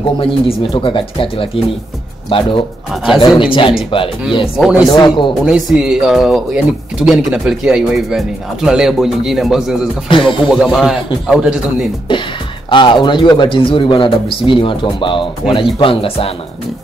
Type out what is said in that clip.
Ngoma nyingi zimetoka katikati, lakini bado ukiangalia kwenye chati pale. Yes, Wewe kwa upande wako unahisi yani kitu gani kinapelekea iwe hivyo? Yani hatuna lebo nyingine ambazo zinaweza zikafanya makubwa kama haya au tatizo ni nini? Ah, unajua bahati nzuri bwana, WCB ni watu ambao wanajipanga sana.